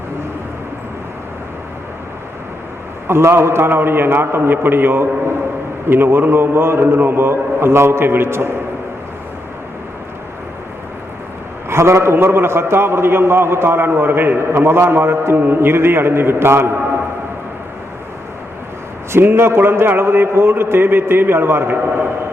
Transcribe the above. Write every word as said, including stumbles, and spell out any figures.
அல்லாஹு தாலாவுடைய நாட்டம் எப்படியோ, இன்னும் ஒரு நோம்போ ரெண்டு நோம்போ அல்லாஹுக்கே வெளிச்சம். ஹதரத் உமர் பின் ஹத்தாப் ரலியல்லாஹு தாலான் அவர்கள் ரமதான் மாதத்தின் இறுதி அடைந்து விட்டால் சின்ன குழந்தை அழுவதை போன்று தேம்பி தேம்பி அழுவார்கள்.